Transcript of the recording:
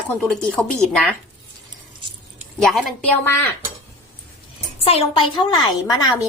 คนตุรกีเขาบีบนะ อย่าให้มันเปรี้ยวมาก ใส่ลงไปเท่าไหร่มะนาวมี